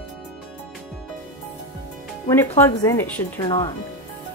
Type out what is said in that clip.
When it plugs in, it should turn on.